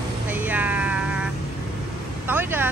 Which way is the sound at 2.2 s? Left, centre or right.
Centre.